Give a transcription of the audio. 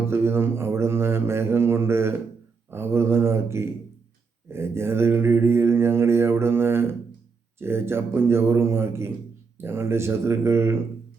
വിധം അവിടുന്ന് മേഘം കൊണ്ട് ആവൃതനാക്കി. ജനതകളുടെ ഇടയിൽ ഞങ്ങളെ അവിടുന്ന് ചപ്പും ചവറുമാക്കി. ഞങ്ങളുടെ ശത്രുക്കൾ.